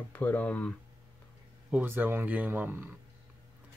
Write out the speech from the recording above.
Put what was that one game?